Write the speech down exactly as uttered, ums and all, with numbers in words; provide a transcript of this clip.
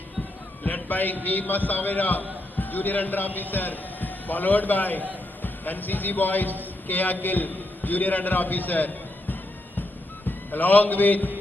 Led by Hema Savera, Junior Under Officer, followed by N C C Boys K. Akhil, Junior Under Officer, along with.